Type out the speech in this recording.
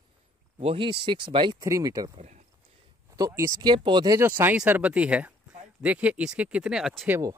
वही 6 by 3 metre पर है। तो इसके पौधे जो साई सरबती है, देखिए इसके कितने अच्छे वो।